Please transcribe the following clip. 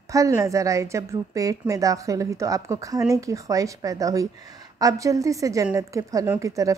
फल नज़र आए। जब रूह पेट में दाखिल हुई तो आपको खाने की ख्वाहिश पैदा हुई। आप जल्दी से जन्नत के फलों की तरफ।